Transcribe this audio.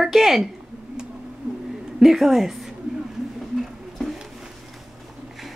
Work in. Nicholas.